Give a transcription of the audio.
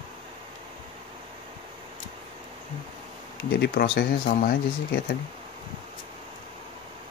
Jadi prosesnya sama aja sih kayak tadi.